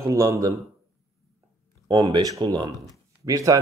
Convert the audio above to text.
Kullandım. 15 kullandım. Bir tane.